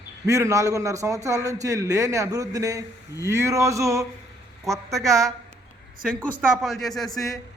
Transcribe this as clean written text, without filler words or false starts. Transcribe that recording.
మీరు 4.5 సంవత్సరాల నుంచి లేని అభివృద్ధిని ఈరోజు కొత్తగా శంకుస్థాపనలు చేసేసి.